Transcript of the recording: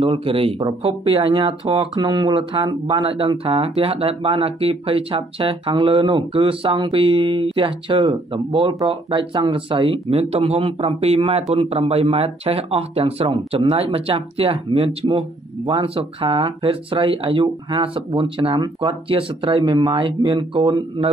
លគិរី។ ប្រភពពីអាជ្ញាធរក្នុងមូលដ្ឋានបានឲ្យដឹងថា ផ្ទះដែលបានអគ្គីភ័យឆាបឆេះខាងលើនោះ គឺសង់ពីផ្ទះឈើដំបូលប្រក់ដែកស័ង្កសី មានទំហំ7ម៉ែត្រគុណ8ម៉ែត្រ ឆេះអស់ទាំងស្រុង។ ចំណែកម្ចាស់ផ្ទះមានឈ្មោះវ៉ាន់សុខា ភេទស្រី អាយុ54ឆ្នាំ គាត់ជាស្ត្រីមេម៉ាយ មានកូននៅ